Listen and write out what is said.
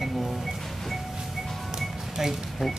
はい。